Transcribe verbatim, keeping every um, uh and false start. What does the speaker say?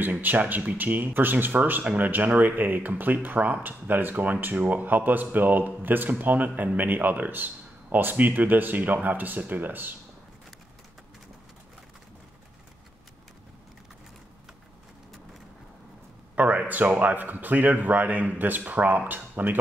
Using ChatGPT. First things first, I'm gonna generate a complete prompt that is going to help us build this component and many others. I'll speed through this so you don't have to sit through this. All right, so I've completed writing this prompt. Let me go